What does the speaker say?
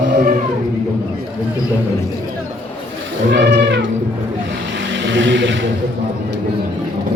ിരിക്കുന്ന വ്യക്തിത്വങ്ങൾ എല്ലാവരുടെയും നേതൃത്വത്തിൽ വിവിധ ശ്രേഷ്ഠന്മാർക്ക് നൽകുന്ന.